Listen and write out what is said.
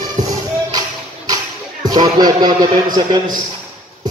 Shot clock down to 10 seconds.